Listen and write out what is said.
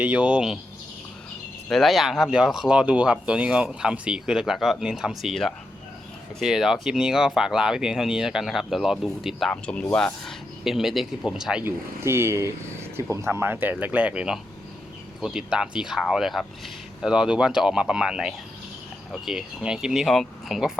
โยง หลายๆอย่างครับ เดี๋ยวรอดูครับ ตัวนี้ก็ทำสีคือหลักๆก็เน้นทำสีละ โอเคเดี๋ยวคลิปนี้ก็ฝากลาไปเพียงเท่านี้แล้วกันนะครับ เดี๋ยวรอดูติดตามชมดูว่า MSX ที่ผมใช้อยู่ที่ผมทำมาตั้งแต่แรก ๆ เลยเนาะ คนติดตามสีขาวเลยครับเดี๋ยวรอดูว่าจะออกมาประมาณไหน โอเคไงคลิปนี้ผมก็